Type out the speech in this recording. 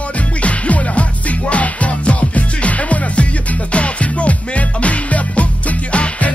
And weak. You in a hot seat where I'm from, talk is cheap. And when I see you, that's all she wrote, man. I mean left hook took you out. And